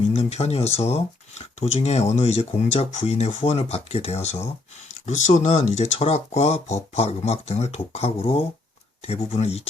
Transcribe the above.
있는 편이어서 도중에 어느 이제 공작 부인의 후원을 받게 되어서 루소는 이제 철학과 법학, 음악 등을 독학으로 대부분을 익히게.